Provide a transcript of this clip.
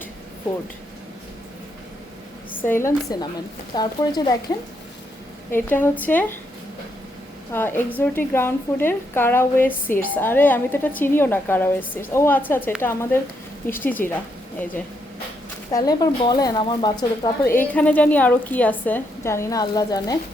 Food, Ceylon cinnamon. তারপরে যে দেখেন, এটা হচ্ছে এক্সোটিক গ্রাউন্ড ফুডের কারাওয়ে সিডস। আরে আমি তো এটা চিনিও না, কারাওয়ে সিডস। ও আচ্ছা আচ্ছা, এটা আমাদের মিষ্টি জিরা। এই যে, তাহলে এবার বলেন আমার বাচ্চাদের। তারপর এইখানে জানি আরও কি আছে, জানি না, আল্লাহ জানে।